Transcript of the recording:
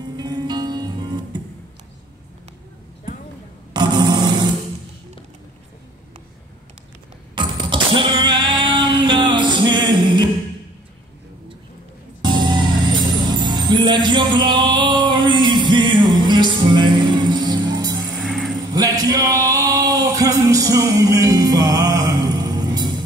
Surround us and let your glory fill this place. Let your all-consuming fire.